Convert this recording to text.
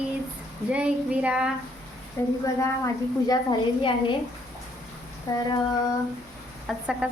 जय एकविरा. तरी बघा, माझी पूजा झालेली आहे. तर आज सकाळ.